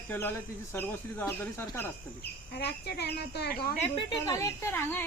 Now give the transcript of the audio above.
केलो जाल्यार तेजी सर्वस्वी जबाबदारी सरकार आसतली. रातच्या टायमार तो गांवान डेप्युटी कलेक्टर हांगा.